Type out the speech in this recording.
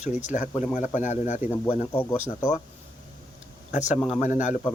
Lahat po ng mga napanalo natin ng buwan ng August na to. At sa mga mananalo pa.